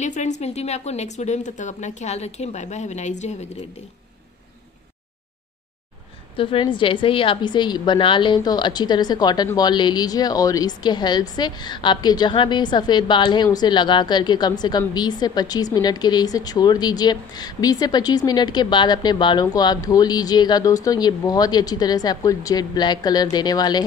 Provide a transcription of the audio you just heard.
चलिए फ्रेंड्स, मिलती हूँ मैं आपको नेक्स्ट वीडियो में, तब तक अपना ख्याल रखें। Bye bye, have a nice day, have a great day. तो फ्रेंड्स, जैसे ही आप इसे बना लें तो अच्छी तरह से कॉटन बॉल ले लीजिए और इसके हेल्प से आपके जहाँ भी सफ़ेद बाल हैं उसे लगा करके कम से कम 20 से 25 मिनट के लिए इसे छोड़ दीजिए। 20 से 25 मिनट के बाद अपने बालों को आप धो लीजिएगा। दोस्तों, ये बहुत ही अच्छी तरह से आपको jet black colour देने वाले हैं।